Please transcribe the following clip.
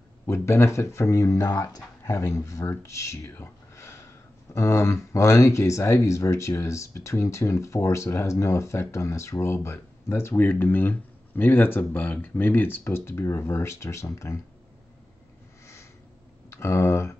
Would benefit from you not having virtue. Well, in any case, Ivy's virtue is between 2 and 4, so it has no effect on this roll, but that's weird to me. Maybe that's a bug. Maybe it's supposed to be reversed or something.